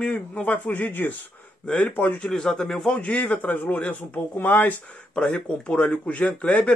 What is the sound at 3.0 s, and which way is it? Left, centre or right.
Speech, left.